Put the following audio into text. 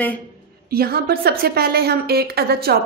यहाँ पर सबसे पहले हम एक अदद चॉपर।